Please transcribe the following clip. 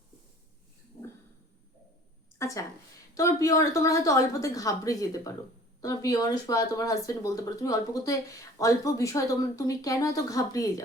আচ্ছা, তোমার প্রিয়, তোমরা হয়তো অল্পতে ঘাবড়ে যেতে পারো। তোমার প্রিয় মানুষ বা তোমার হাজবেন্ড বলতে পারো, তুমি অল্প করতে অল্প বিষয় তুমি কেন এত ঘাবড়িয়ে যাও?